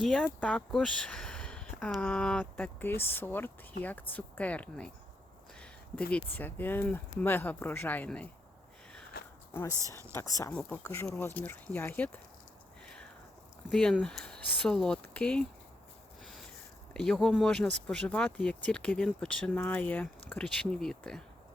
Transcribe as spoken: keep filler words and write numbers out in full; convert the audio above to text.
Є також а, такий сорт, як цукерний. Дивіться, він мега врожайний. Ось так само покажу розмір ягід. Він солодкий, його можна споживати, як тільки він починає коричневіти.